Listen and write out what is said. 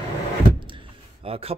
A couple.